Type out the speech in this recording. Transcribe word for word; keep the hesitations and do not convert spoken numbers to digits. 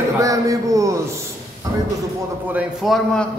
Muito bem, amigos, amigos do Ponta Porã Informa.